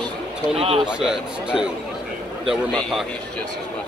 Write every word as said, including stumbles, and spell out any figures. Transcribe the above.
Tony Dorsett's two that were in my pocket. He's just as much.